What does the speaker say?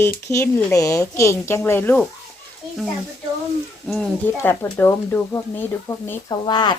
Kindle เก่งจังเลยลูก Titta på dem. Titta på dem. ดูพวกนี้ดูพวกนี้เขาวาด.